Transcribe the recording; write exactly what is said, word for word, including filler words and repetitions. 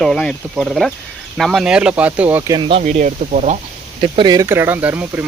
எடுத்து போடுறதுல நம்ம நேரில் பார்த்து ஓகேன்னு தான் வீடியோ எடுத்து போடுறோம். டிப்பர் இருக்கிற இடம் தருமபுரி.